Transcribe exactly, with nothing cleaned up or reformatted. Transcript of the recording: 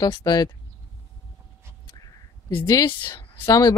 Растает. Здесь самый